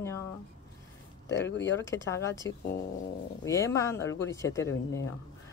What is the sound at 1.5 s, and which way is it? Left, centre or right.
Speech, left.